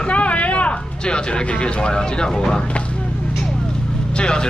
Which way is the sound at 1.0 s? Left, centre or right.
Left.